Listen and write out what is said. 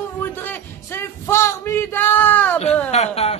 Voudrez, c'est formidable.